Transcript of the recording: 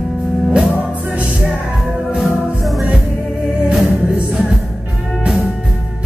Warms the shadows of endless night.